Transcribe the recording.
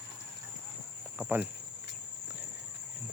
Kapal.